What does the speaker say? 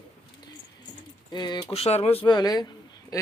Kuşlarımız böyle.